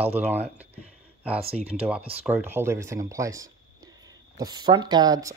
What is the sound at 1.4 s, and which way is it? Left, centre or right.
Speech, right.